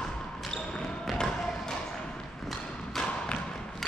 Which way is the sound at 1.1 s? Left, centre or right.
Centre.